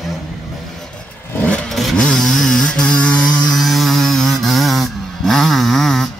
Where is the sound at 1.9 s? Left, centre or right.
Centre.